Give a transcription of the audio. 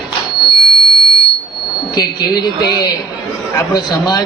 કે કેવી રીતે આપણો સમાજ.